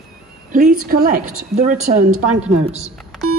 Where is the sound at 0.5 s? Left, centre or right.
Right.